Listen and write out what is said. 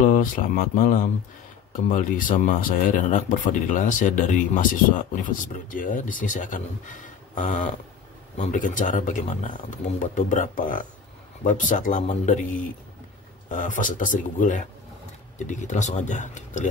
Halo, selamat malam. Kembali sama saya Rian Akbar Fadillah, saya dari mahasiswa Universitas Brawijaya. Di sini saya akan memberikan cara bagaimana untuk membuat beberapa website laman dari fasilitas dari Google ya. Jadi kita langsung aja kita lihat.